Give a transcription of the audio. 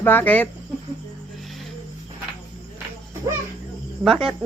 Bakit? Bakit?